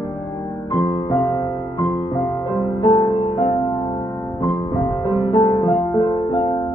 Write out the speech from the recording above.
(no speech)